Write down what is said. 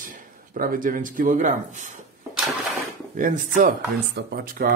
Prawie 9 kg. Więc co? Więc ta paczka.